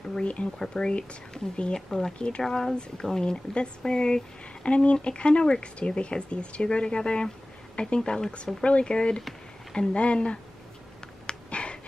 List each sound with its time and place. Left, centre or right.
0.1 s speech: left; by 2.1 s centre
2.1 s speech: left
4.6 s speech: left
11.2 s dog: left